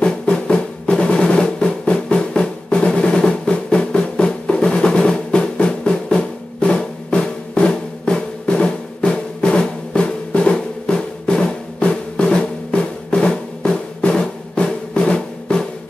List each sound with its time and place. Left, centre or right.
0.0 s drum: centre